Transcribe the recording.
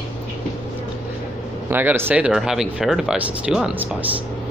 And I gotta say, they're having fare devices too on this bus.